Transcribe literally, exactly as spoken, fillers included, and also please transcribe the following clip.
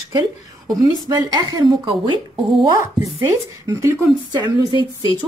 الشكل. وبالنسبة لآخر مكون وهو الزيت، يمكن لكم تستعملوا زيت الزيتون.